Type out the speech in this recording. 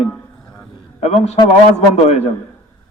এবং সব আওয়াজ বন্ধ হয়ে যাবে।